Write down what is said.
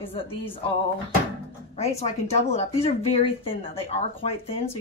Is that these all, right? So I can double it up. These are very thin though. They are quite thin, so